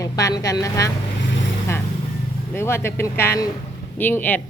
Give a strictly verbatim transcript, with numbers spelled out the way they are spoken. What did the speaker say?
งปันกันนะคะ ค่ะ หรือว่าจะเป็นการยิง ad.